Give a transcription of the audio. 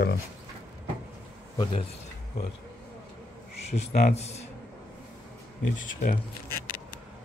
Вот этот, вот. 16. Necha chiqyapti?